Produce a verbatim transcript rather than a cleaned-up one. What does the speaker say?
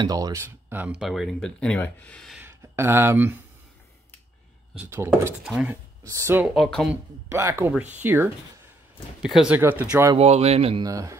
dollars um, by waiting. But anyway, um, it's a total waste of time. So I'll come back over here because I got the drywall in and the